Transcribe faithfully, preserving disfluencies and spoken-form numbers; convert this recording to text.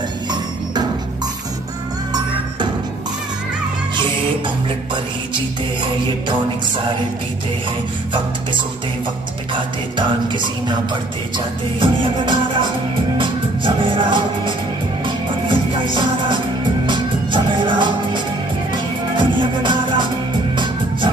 ये ऑमलेट पर ही जीते हैं, ये टॉनिक सारे पीते हैं, वक्त पे सोते वक्त पे खाते, तान के सीना बढ़ते जाते। दुनिया का नारा जमे रहो, मंजिल का इशारा जमे रहो, दुनिया का नारा।